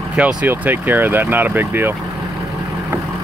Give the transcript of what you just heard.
Kelsey will take care of that, not a big deal.